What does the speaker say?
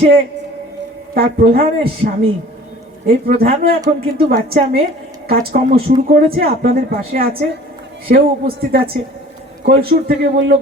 সে তার প্রধানের স্বামী, এই প্রধানও এখন কিন্তু বাচ্চা মেয়ে, কাজকর্ম শুরু করেছে, আপনাদের পাশে আছে, সেও উপস্থিত আছে। কলসুর থেকে বলল।